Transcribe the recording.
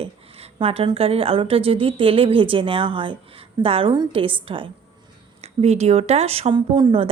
Mutton কারির আলুটা যদি তেলে ভেজে নেওয়া হয় দারুণ টেস্ট হয়। ভিডিওটা সম্পূর্ণ।